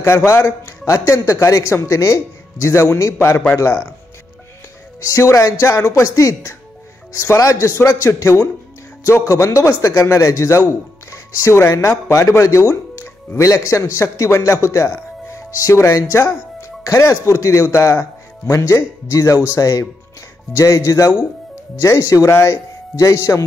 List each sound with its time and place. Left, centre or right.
0.0 s a man's voice: left
5.0 s a man's voice: left